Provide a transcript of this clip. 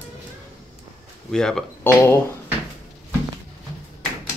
We have all.